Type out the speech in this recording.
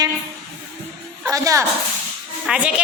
અદબ. આજે.